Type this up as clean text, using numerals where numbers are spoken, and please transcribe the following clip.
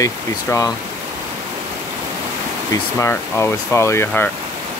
Be strong. Be smart. Always follow your heart.